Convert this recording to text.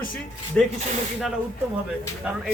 অবশ্যই দেখে শুনে কেনাটা উত্তম হবে, কারণ।